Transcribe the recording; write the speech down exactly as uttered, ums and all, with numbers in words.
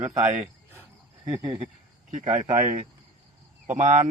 มาใส่ ขี้ไก่ใส่ ประมาณ